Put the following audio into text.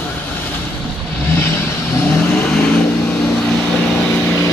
(no speech)